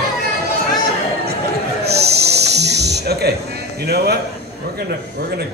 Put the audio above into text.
Okay, you know what? We're gonna.